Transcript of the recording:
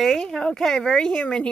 Okay, very humid here.